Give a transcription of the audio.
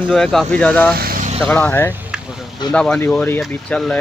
जो है काफ़ी ज़्यादा तगड़ा है, बूंदाबांदी हो रही है, अभी चल रहा है।